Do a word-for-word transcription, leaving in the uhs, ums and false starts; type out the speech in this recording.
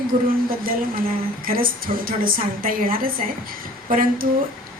गुरूंबद्दल मला खरंच थोडं थोडं सांगता येणारच आहे, परंतु.